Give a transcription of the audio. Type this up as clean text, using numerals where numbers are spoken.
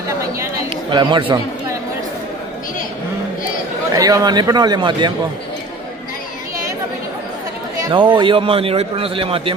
La mañana. Para el almuerzo. Para el almuerzo. Ahí íbamos a venir, pero no salimos a tiempo. No, íbamos a venir hoy, pero no salimos a tiempo.